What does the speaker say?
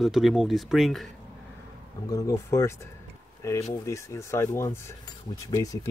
To remove the spring, I'm gonna go first and remove this inside ones, which basically